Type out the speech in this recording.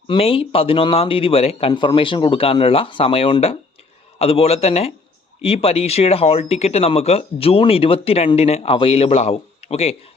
May 11-ാം തീയതി വരെ confirmation കൊടുക്കാനുള്ള സമയമുണ്ട്. അതുപോലെ തന്നെ ഈ പരീക്ഷയുടെ ഹാൾ ടിക്കറ്റ് നമുക്ക് ജൂൺ 22-ന് അവൈലബിൾ ആവും. ഓക്കെ.